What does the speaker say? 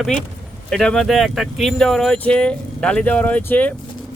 Bit, এটার মধ্যে একটা ক্রিম দেওয়া রয়েছে, ডালি দেওয়া রয়েছে।